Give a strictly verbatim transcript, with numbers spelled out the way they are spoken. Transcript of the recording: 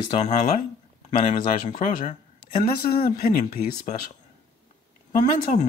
Keystone Highlight. My name is Isham Crozier, and this is an opinion piece special. Memento.